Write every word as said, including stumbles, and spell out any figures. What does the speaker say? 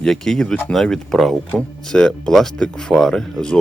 Які їдуть на відправку. Це пластик фари.